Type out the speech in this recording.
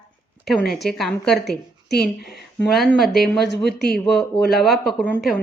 ठेवण्याचे काम करते. 3. मुळांमध्ये मजबूती व ओलावा पकडून ठेवण्याचे.